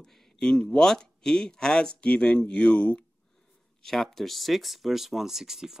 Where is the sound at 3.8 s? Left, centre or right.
Centre.